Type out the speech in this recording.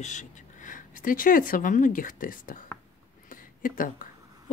Решить. Встречается во многих тестах. Итак,